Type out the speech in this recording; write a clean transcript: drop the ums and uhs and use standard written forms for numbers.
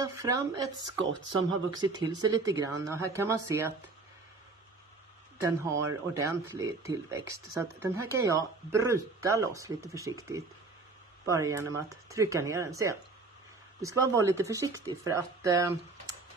Fram ett skott som har vuxit till sig lite grann och här kan man se att den har ordentlig tillväxt. Så att den här kan jag bryta loss lite försiktigt. Bara genom att trycka ner den. Se. Det ska man vara lite försiktig för att.